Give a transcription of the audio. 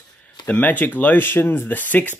The magic lotions, the six